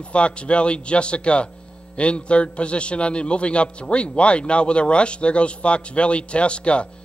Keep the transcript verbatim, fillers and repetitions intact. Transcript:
Fox Valley Jessica in third position on the moving up three wide now with a rush. There goes Fox Valley Tasca.